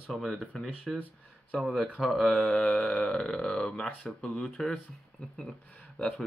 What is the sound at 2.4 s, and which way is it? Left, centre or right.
Speech, centre.